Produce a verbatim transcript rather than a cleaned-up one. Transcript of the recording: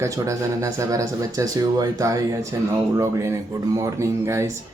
છોટા સા નાના સા પ્યારા સા બચ્ચા શિવ બોય. તો આવી ગયા છે નવો વ્લોગ લઈને. Good morning guys.